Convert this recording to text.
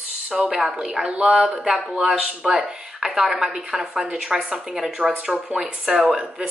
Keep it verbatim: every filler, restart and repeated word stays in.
So badly. I love that blush, but I thought it might be kind of fun to try something at a drugstore point. So this